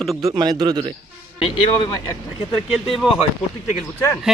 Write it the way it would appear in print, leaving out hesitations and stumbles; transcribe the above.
মানে দূরে দূরে? এইভাবে একটা ক্ষেত্রে কেলতে এইভাবে হয় প্রত্যেকটা কেল, বুঝছেন?